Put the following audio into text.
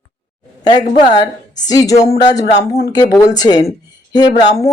একবার শ্রী যমরাজ ব্রাহ্মণকে বলছেন, হে ব্রাহ্মণ।